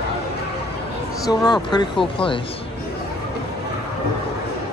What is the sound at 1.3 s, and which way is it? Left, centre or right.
Speech, centre.